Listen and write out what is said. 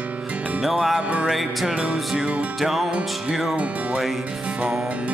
I know I break to lose you, don't you wait for